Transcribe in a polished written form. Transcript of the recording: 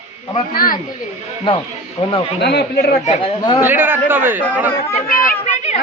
আমরা তুলিনি। নাও, ও নাও। না না, প্লেটে রাখতে হবে। প্লেটে রাখতে হবে।